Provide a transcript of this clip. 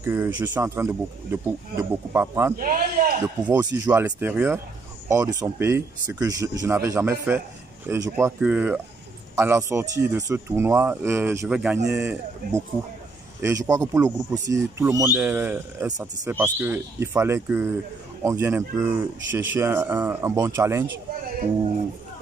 Que je suis en train de beaucoup apprendre, de pouvoir aussi jouer à l'extérieur, hors de son pays, ce que je n'avais jamais fait. Et je crois que à la sortie de ce tournoi, je vais gagner beaucoup. Et je crois que pour le groupe aussi, tout le monde est satisfait parce qu'il fallait qu'on vienne un peu chercher un bon challenge pour